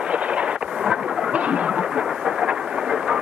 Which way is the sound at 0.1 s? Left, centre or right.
Right.